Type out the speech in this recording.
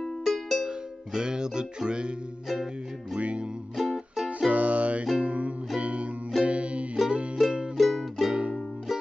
There the trade wind sighing in the heavens.